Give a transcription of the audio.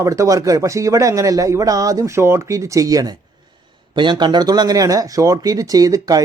അവിടുത്തെ വർക്കുകൾ. പക്ഷേ ഇവിടെ അങ്ങനെയല്ല, ഇവിടെ ആദ്യം ഷോർട്ട് ക്രീറ്റ് ചെയ്യാണ്. ഇപ്പോൾ ഞാൻ കണ്ടിടത്തോളം അങ്ങനെയാണ്. ഷോർട്ട് ക്രീറ്റ് ചെയ്ത്.